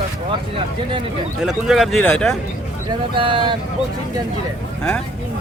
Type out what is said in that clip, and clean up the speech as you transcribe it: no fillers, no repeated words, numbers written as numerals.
এটা কোন জায়গার জিরা এটা? হ্যাঁ।